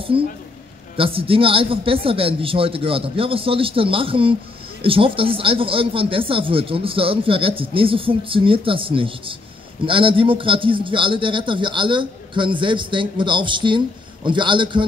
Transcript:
Hoffen, dass die Dinge einfach besser werden, wie ich heute gehört habe. Ja, was soll ich denn machen? Ich hoffe, dass es einfach irgendwann besser wird und es da irgendwer rettet. Nee, so funktioniert das nicht. In einer Demokratie sind wir alle der Retter. Wir alle können selbst denken und aufstehen und wir alle können